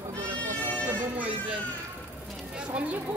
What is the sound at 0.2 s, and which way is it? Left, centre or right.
Goat, right.